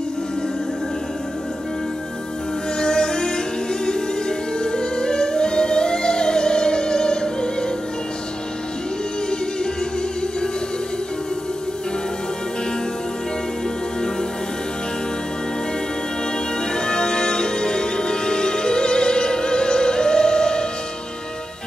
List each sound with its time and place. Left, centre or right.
2.8 s music: centre
16.7 s music: centre